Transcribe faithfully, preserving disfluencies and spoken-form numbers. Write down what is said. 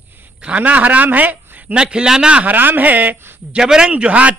खाना हराम है न खिलाना हराम है, जबरन जुहा।